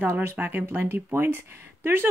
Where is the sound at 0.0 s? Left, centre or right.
Right.